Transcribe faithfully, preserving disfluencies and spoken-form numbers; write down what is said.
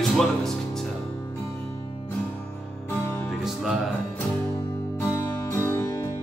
One of us can tell the biggest lie.